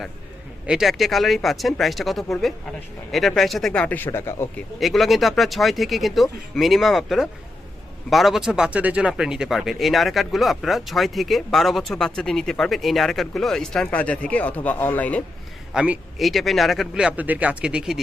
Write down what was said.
এটা একটা কালারই পাচ্ছেন। প্রাইসটা কত পড়বে? 2800 টাকা। এটার প্রাইসটা থাকবে 2800 টাকা। ওকে, এগুলো কিন্তু আপনারা 6 থেকে কিন্তু মিনিমাম আপনারা 12 বছর বাচ্চাদের জন্য আপনারা নিতে পারবেন। এই নায়রা কাটগুলো আপনারা 6 থেকে 12 বছর বাচ্চাদের নিতে পারবেন। এই নায়রা কাটগুলো ইস্টার্ন প্লাজা থেকে অথবা অনলাইনে। আমি এই টাইপের নায়রা কাটগুলো আপনাদেরকে আজকে দেখিয়ে দিচ্ছি।